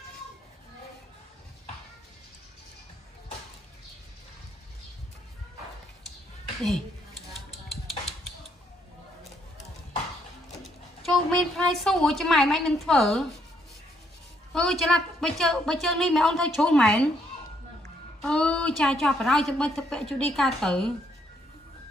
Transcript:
នេះចូលមានផ្លែស៊ូចាំម៉ែមិនធ្វើអឺច្លាប់បើជើងនេះម៉ែអូនធ្វើជ្រុះមែនអឺចាជាប់បរោយចាំបើទៅពាក់ជូឌីកើតទៅ។